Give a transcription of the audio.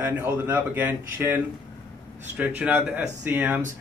And holding up again, chin, stretching out the SCMs.